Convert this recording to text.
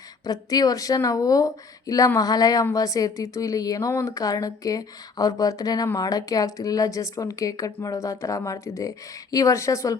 ಪ್ರತಿ ವರ್ಷ ನಾವು ಇಲ್ಲ ಮಹಾಲಯ ಅಮಾವಾಸ್ಯೆ ಇರ್ತಿತ್ತು, ಇಲ್ಲ ಏನೋ ಒಂದು ಕಾರಣಕ್ಕೆ ಅವ್ರ ಬರ್ತ್ಡೇನ ಮಾಡೋಕ್ಕೆ ಆಗ್ತಿರ್ಲಿಲ್ಲ. ಜಸ್ಟ್ ಒಂದು ಕೇಕ್ ಕಟ್ ಮಾಡೋದು ಆ ಥರ ಮಾಡ್ತಿದ್ದೆ. ಈ ವರ್ಷ ಸ್ವಲ್ಪ.